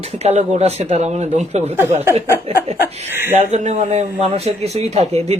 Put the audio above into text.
কালো কোট আছে তারা মানে ধ্বংস করতে পারে, যার জন্য মানে মানুষের কিছুই থাকে।